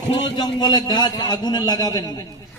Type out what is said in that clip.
কখনো জঙ্গলে গাছ আগুনে লাগাবেন না।